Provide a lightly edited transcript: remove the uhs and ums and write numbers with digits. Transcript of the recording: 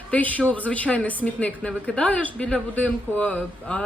Те, що в звичайний смітник не викидаєш біля будинку, а